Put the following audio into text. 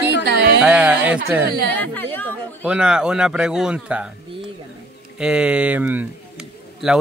Una pregunta. Dígame. La